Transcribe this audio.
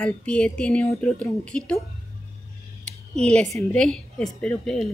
Al pie tiene otro tronquito y le sembré. Espero que